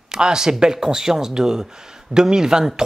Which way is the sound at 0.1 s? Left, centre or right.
Centre.